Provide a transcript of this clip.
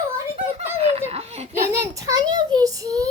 머리 대떡이죠. 얘는 처녀 귀신.